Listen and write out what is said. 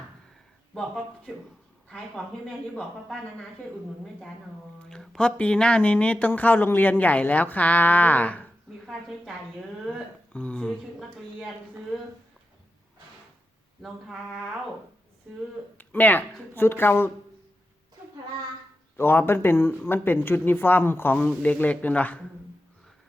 บอกป้าขายของให้แม่ที่บอกป้าป้านานาช่วยอุดหนุนแม่จ๋าหน่อย เพราะปีหน้านี้นี่ต้องเข้าโรงเรียนใหญ่แล้วค่ะ มีค่าใช้จ่ายเยอะ อืม ซื้อชุดนักเรียนซื้อรองเท้า ซื้อ แม่ชุดเก่า ชุดพลา อ๋อมันเป็นชุดยูนิฟอร์มของเด็กเล็กนั่นวะ อืม